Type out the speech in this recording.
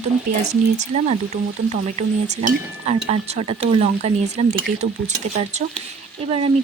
মতন পেঁয়াজ নিয়েছিলাম আর দুটো মতন টমেটো নিয়েছিলাম আর 5-6টা তো লঙ্কা নিয়েছিলাম, দেখেই তো বুঝতে পারছো। এবার আমি